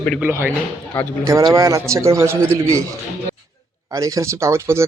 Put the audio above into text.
বেডগুলো হয়নি, কাজগুলো। ক্যামেরাম্যান আচ্ছা করে ভালো ছবি তুলবি। আর এখানে সব কাগজপত্র।